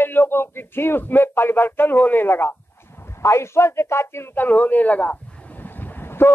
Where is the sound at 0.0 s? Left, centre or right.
Left.